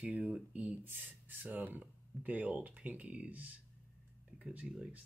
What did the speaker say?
To eat some day-old pinkies because he likes.